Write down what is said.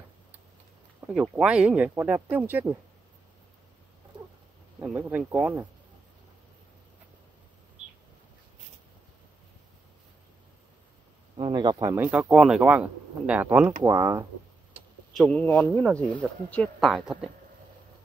Có kiểu quái ấy nhỉ, con đẹp thế không chết nhỉ. Này mấy con ranh con này. Này gặp phải mấy cá con này các bác ạ. Đẻ toán quả trông ngon như là gì mà không chết tải thật đấy.